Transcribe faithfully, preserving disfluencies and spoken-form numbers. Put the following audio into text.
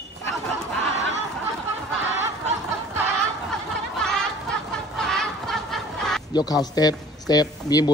ยกเข่า step step มีหมุน